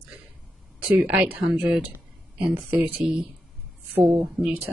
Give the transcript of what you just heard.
to 834 newtons.